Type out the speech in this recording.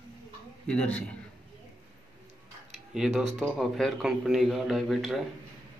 इधर से। ये दोस्तों अफेयर कंपनी का डाइवर्टर है।